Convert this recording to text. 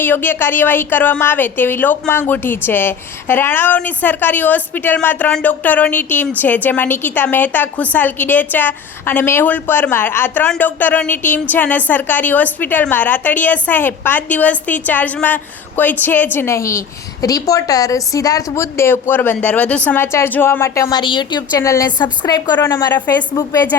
યોગ્ય કાર્યવાહી કરવામાં આવે તેવી લોકમાંગ ઉઠી છે. રાણાવાવની સરકારી હોસ્પિટલમાં ત્રણ ડોક્ટરોની ટીમ છે, જેમાં નિકિતા મહેતા, ખુશાલ કિડેચા અને મેહુલ પરમાર, આ ત્રણ ડોક્ટરોની ટીમ છે અને સરકારી હોસ્પિટલમાં રાતડિયા સાહેબ 5 દિવસથી ચાર્જમાં કોઈ છે જ નહીં. રિપોર્ટર સિદ્ધાર્થ બુદ્ધદેવ, પોરબંદર. વધુ સમાચાર જોવા માટે અમારી યુટ્યુબ ચેનલને સબસ્ક્રાઈબ કરો અને અમારા ફેસબુક પેજ.